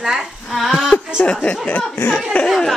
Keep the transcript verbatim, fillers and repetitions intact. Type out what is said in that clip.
来啊，开始。